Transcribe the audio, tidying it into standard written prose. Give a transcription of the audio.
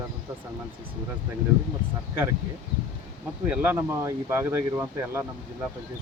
ಆದಂಥ ಸನ್ಮಾನ್ಯ ಶ್ರೀ ಶಿವರಾಜ್ ತಂಗಡಗಿ ಮತ್ತು ಸರ್ಕಾರಕ್ಕೆ ಮತ್ತು ಎಲ್ಲ ನಮ್ಮ ಈ ಭಾಗದಾಗಿರುವಂಥ ಎಲ್ಲ ನಮ್ಮ ಜಿಲ್ಲಾ ಪಂಚಾಯತ್.